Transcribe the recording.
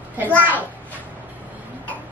Pen pal.